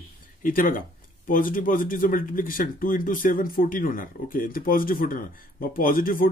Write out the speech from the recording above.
इथे बघा, positive पॉझिटिव्हचं multiplication 2 into 7 14 होणार. ओके, ते पॉझिटिव्ह 14 होणार. मग पॉझिटिव्ह.